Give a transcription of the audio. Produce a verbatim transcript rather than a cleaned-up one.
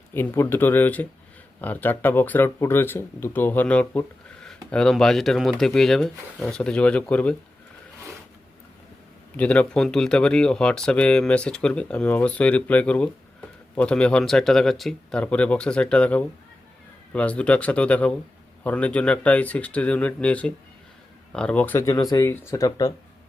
Input দুটো রয়েছে আর চারটা বক্সের আউটপুট রয়েছে, দুটো হর্ন আউটপুট। একদম বাজেটের মধ্যে পেয়ে যাবে। আমার সাথে যোগাযোগ করবে। যদি না ফোন তুলতে পারি, হোয়াটসঅ্যাপে মেসেজ করবে, আমি অবশ্যই রিপ্লাই করব। প্রথমে হর্ন সাইডটা দেখাচ্ছি, তারপরে বক্সের সাইডটা দেখাবো, প্লাস দুটো একসাথেও দেখাবো। হর্নের জন্য একটা এই সিক্সটির ইউনিট নিয়েছি, আর বক্সের জন্য সেই সেট আপটা।